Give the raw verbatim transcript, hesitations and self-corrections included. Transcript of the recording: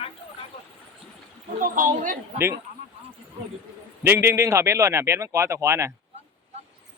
ดึง ดึงดึงดึงเขาเบ็ดรถน่ะเบ็ดมันกอตะขอน่ะ